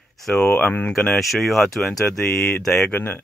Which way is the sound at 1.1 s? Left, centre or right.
Centre.